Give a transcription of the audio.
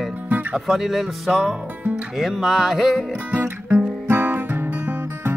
A funny little song in my head.